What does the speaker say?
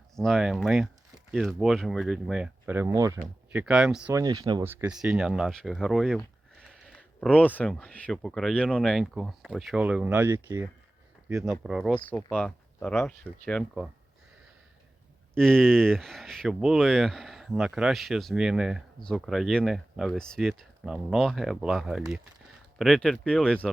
Знаємо, ми і з Божими людьми переможемо. Чекаємо сонячне воскресіння наших героїв. Просимо, щоб Україну неньку очолив на віки, згідно пророцтва Тарас Шевченко. І щоб були на кращі зміни з України на весь світ, на многе блага літ. Претерпіли за